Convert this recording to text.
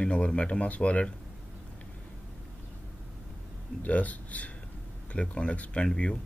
In our MetaMask wallet, just click on expand view.